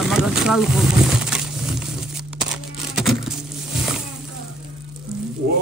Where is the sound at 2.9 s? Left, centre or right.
Centre.